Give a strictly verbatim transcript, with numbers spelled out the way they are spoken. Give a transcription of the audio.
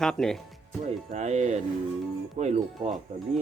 ครับนี่ กล้วยสายอั่นกล้วยลูกคอกก็มี